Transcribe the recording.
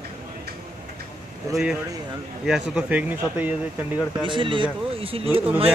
चलो ये ऐसे तो फेंक नहीं सकते, ये चंडीगढ़ से आ रहा है, इसीलिए तो मैं।